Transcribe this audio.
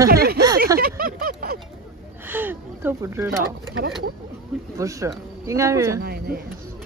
都不知道。不是，应该是。